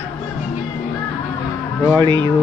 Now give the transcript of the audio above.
Rolly.